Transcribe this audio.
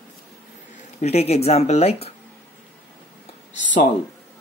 We'll take example like solve.